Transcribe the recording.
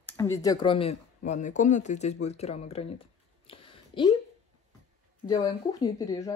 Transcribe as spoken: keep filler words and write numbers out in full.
Везде, кроме ванной комнаты, здесь будет керамогранит. И делаем кухню и переезжаем.